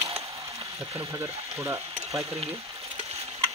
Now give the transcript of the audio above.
ढक्कन उठाकर थोड़ा फ्राई करेंगे।